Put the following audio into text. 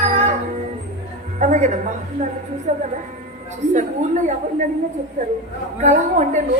అలాగేనమ్మా. నన్ను చూసావు కదా, ఈ ఊర్లో ఎవరిని అడిగినా చెప్తారు కలహం అంటే.